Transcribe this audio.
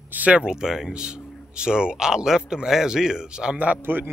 Several things. So I left them as is. I'm not putting